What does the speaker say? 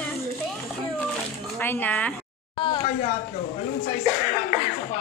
Thank you. Okay na. Kaya to? Anong size kaya to sa